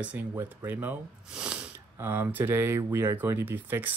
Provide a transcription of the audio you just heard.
With Raymo. Today we are going to be